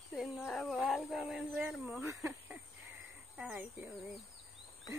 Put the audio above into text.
Si no hago algo me enfermo. Ay, Dios mío.